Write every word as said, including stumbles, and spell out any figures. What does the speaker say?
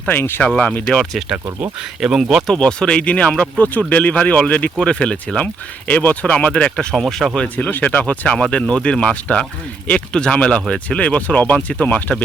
ইনশাল্লাহ আমি দেওয়ার চেষ্টা করব। এবং গত বছর এই দিনে আমরা প্রচুর ডেলিভারি অলরেডি করে ফেলেছিলাম। এবছর আমাদের একটা সমস্যা হয়েছিল, সেটা হচ্ছে আমাদের নদীর মাছটা একটু ঝামেলা হয়েছিল। এবছর অবাঞ্ছিত মাছটা।